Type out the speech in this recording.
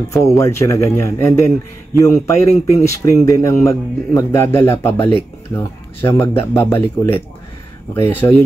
Forward siya na ganyan. And then yung firing pin spring din ang magdadala pabalik, no? Siya magbabalik ulit. Okay, so yun.